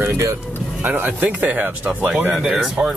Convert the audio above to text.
We're gonna get. I think they have stuff like that here.